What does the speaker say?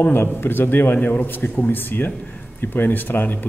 Prizadevanja Evropske komisije, ki po eni strani.